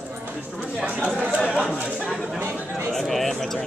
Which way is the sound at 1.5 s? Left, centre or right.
Centre.